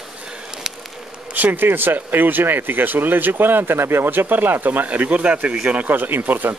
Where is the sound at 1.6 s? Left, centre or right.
Right.